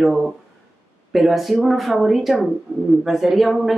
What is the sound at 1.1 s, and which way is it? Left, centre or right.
Speech, centre.